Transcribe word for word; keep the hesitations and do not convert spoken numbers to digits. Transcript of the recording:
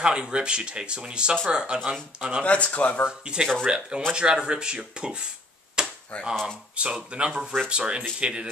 How many rips you take. So when you suffer an un, an un That's clever. You take a rip, and once you're out of rips, you poof. Right. Um, so the number of rips are indicated.